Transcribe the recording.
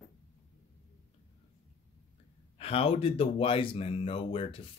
How did the wise men know where to